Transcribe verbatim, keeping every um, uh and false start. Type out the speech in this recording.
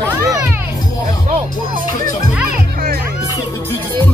Let's go.